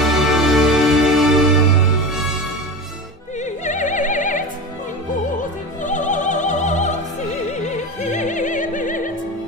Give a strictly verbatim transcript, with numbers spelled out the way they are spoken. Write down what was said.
Mein Boden hoch sich hebet.